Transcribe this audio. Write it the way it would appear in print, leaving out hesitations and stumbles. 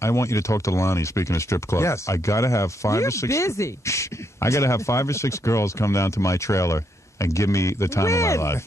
I want you to talk to Lonnie, speaking of strip club. Yes. I got to have five or six. You're busy. I got to have 5 or 6 girls come down to my trailer and give me the time of my life.